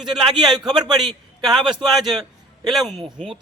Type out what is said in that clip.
લાગી આવ્યું, ખબર પડી કે આ વસ્તુ આ છે. એટલે હું.